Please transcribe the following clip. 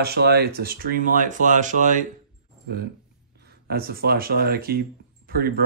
Flashlight, it's a Streamlight flashlight, but that's the flashlight I keep. Pretty bright.